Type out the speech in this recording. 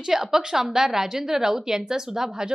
अपक्ष आमदार राजेंद्र राऊत यांचा सुद्धा भाजप.